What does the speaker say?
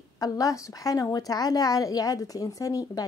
الله سبحانه وتعالى على إعادة الإنسان بعد.